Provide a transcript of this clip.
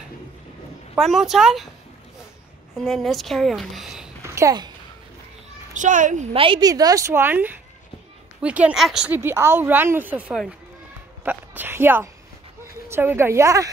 One more time. And then let's carry on. Okay. So maybe this one we can actually be, I'll run with the phone. But yeah. So we go, yeah.